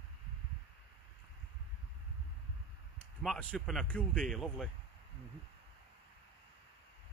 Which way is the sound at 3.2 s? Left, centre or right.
Centre.